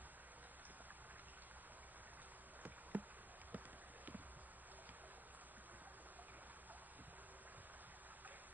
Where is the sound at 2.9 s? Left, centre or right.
Right.